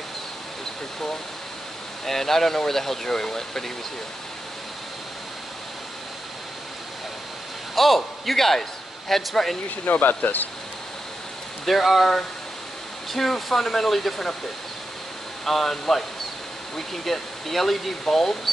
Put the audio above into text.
It was pretty cool. And I don't know where the hell Joey went, but he was here. Oh, you guys had smart, and you should know about this. There are two fundamentally different updates on lights. We can get the LED bulbs.